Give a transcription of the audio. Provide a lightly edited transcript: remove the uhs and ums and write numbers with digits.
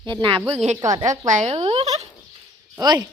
เฮ็ดหน้าบึ้งเฮ็ดกอดเอิกไปเอ้อโอ้ย.